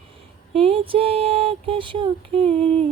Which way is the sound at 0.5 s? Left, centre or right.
Right.